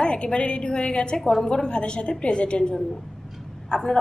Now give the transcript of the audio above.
একেবারে রেডি হয়ে গেছে গরম গরম ভাতের সাথে প্রেজেন্টের জন্য। আপনারা।